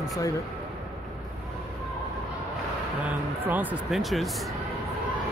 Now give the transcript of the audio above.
Save it. And Francis pinches.